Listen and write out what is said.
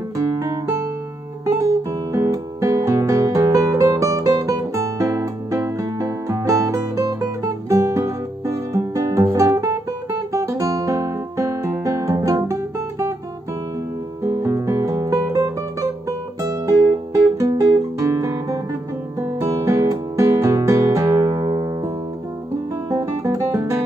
(no speech)